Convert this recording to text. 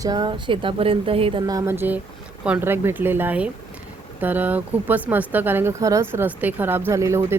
शेतापर्यंत हे त्यांना म्हणजे कॉन्ट्रॅक्ट भेटलेला आहे. तर खूपच मस्त, कारण की खरंच रस्ते खराब झालेले होते.